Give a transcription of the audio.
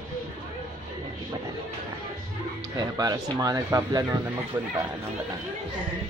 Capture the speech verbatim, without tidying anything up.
Kaya para sa mga nagpaplano na magpunta ng Batangas.